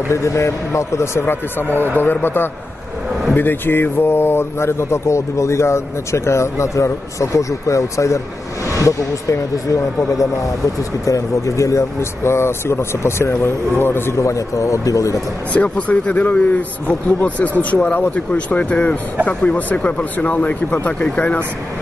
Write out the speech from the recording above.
Победиме, малку да се врати само довербата, бидејќи во наредното коло Бибел лига не чека натпревар со Кожух кој е аутсајдер. Доколку успееме да изведеме победа на гостински терен во Гевгелија, сигурно се пласираме во разигрувањето од Бибел лигата. Сега последните денови во клубот се случува работи кои што ете како и во секоја професионална екипа, така и кај нас.